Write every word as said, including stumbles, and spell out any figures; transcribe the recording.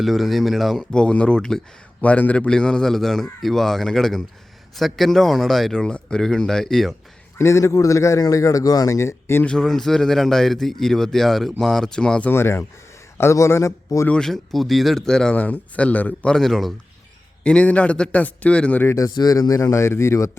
Kollur Chimmini dam പോകുന്ന റൂട്ടിൽ വരന്തരപ്പള്ളി എന്ന് പറഞ്ഞ സ്ഥലത്താണ് ഈ വാഹനം കിടക്കുന്നത്. സെക്കൻഡ് ഓണറായിട്ടുള്ള ഒരു ഹ്യുണ്ടായി ഇയോൺ. ഇനി ഇതിന്റെ കൂടുതൽ കാര്യങ്ങളിലേക്ക് കിടക്കുകയാണെങ്കിൽ ഇൻഷുറൻസ് വരുന്നത് രണ്ടായിരത്തി ഇരുപത്തി ആറ് മാർച്ച് മാസം വരെയാണ്. അതുപോലെ തന്നെ പൊല്യൂഷൻ പുതിയതെടുത്ത് തരാമെന്നാണ് സെല്ലർ പറഞ്ഞിട്ടുള്ളത്. ഇനി ഇതിന്റെ അടുത്ത ടെസ്റ്റ് വരുന്നത്, റീ ടെസ്റ്റ് വരുന്നത് രണ്ടായിരത്തി ഇരുപത്തി.